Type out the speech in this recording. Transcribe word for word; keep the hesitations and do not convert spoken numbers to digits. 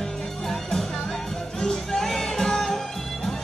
To stay.